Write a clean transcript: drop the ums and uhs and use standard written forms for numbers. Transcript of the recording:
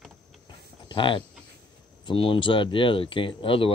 I tie it from one side to the other. Can't, otherwise.